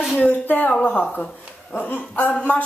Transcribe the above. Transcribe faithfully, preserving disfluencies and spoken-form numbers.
Növbətdə Allah haqqı.